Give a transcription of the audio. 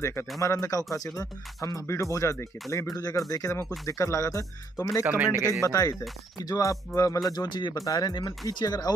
देखत है। हमारे अंदर का खासियत है, हम वीडियो बहुत ज़्यादा देखे थे, लेकिन वीडियो अगर देखे तो हमको कुछ दिक्कत लगा था तो मैंने एक कमेंट करके बताई थे कि जो आप मतलब जो चीज़ बता रहे हैं, ये चीज़ अगर और।